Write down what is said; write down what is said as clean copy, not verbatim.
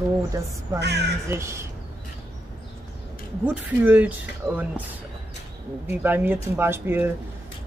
So, dass man sich gut fühlt und wie bei mir zum Beispiel.